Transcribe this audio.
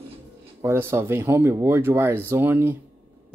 Olha só, vem Homeworld, Warzone.